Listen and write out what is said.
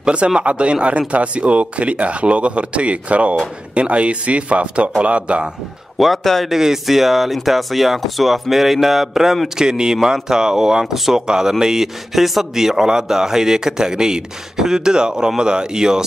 Balse ma caddo in arrintaasi oo keli ah looga hortegi karo in ay sii faafto colaadda. Waa tahay dhegaystayaal, intaas ayaan kusoo afmeeraynaa barnaamijkeennii maanta oo aan kusoo qaadanay xiisadii colaadda ahayd ee ka taagnayd xuduudada Oromada iyo.